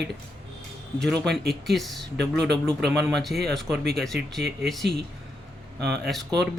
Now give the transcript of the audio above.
0.21 WW પ્રમાણમાં છે. Ascorbic acid છે એસી એસ્કોર્બિક.